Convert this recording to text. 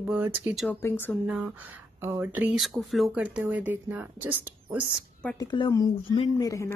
Birds की chopping सुनना, trees को फ्लो करते हुए देखना, जस्ट उस पर्टिकुलर मूवमेंट में रहना।